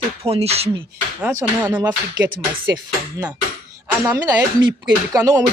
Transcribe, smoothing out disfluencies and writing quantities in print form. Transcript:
Take punish me. And that's why now I never fit get myself from now. And na me na help me pray because I no want.